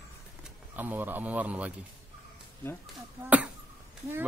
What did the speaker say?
അമ്മ പറഞ്ഞു ബാക്കി.